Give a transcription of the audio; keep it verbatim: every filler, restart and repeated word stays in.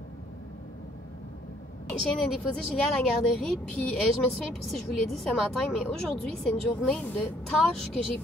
Je viens de déposer Julia à la garderie, puis euh, je me souviens plus si je vous l'ai dit ce matin, mais aujourd'hui, c'est une journée de tâches que j'ai